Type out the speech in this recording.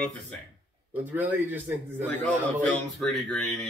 Both the same. But really, you just think this is like all the film's pretty grainy.